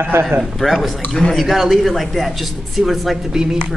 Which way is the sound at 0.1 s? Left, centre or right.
Right.